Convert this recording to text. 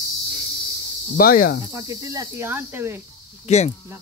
Vaya. La Paquita le hacía antes, ve. ¿Quién? La